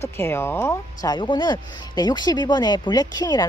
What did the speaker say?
케어. 자, 요거는 네, 62번에 블랙킹이라는.